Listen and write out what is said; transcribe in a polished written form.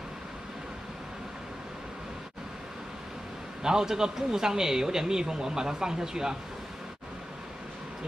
然后这个布上面也有点蜜蜂，我们把它放下去啊。这